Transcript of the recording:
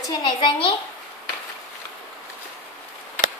Trên này ra nhé.